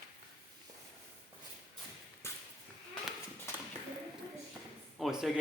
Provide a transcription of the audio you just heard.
Ось як.